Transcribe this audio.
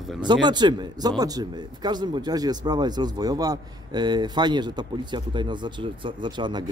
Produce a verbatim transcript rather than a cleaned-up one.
No nie? Zobaczymy, zobaczymy. W każdym bądź razie sprawa jest rozwojowa. E, Fajnie, że ta policja tutaj nas zaczę, zaczęła nagrywać.